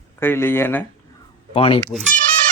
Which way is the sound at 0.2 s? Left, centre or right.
Centre.